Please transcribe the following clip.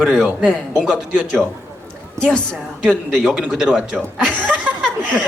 그래요. 네. 몸값도 뛰었죠. 뛰었어요. 뛰었는데 여기는 그대로 왔죠.